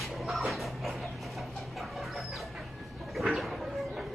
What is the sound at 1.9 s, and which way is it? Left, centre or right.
Chicken, centre.